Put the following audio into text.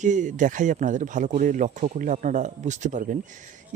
দেখাই আপনাদের, ভালো করে লক্ষ্য করলে আপনারা বুঝতে পারবেন।